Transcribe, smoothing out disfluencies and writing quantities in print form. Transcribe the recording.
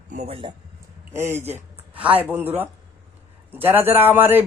মোবাইলটা। এই যে হাই বন্ধুরা, যারা যারা আমার এই